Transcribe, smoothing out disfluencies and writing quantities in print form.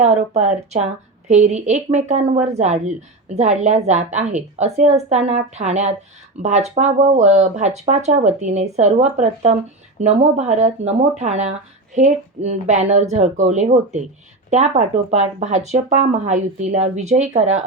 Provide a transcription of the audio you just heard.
प्रत्यारोपाच्या फैरी एकमेकांवर झाडल्या जात आहेत. असे असताना ठाण्यात भाजपाच्या वतीने सर्वप्रथम नमो भारत नमो ठाणा हे बॅनर झळकवले होते. त्यापाठोपाठ भाजपा महायुतीला विजयी करा.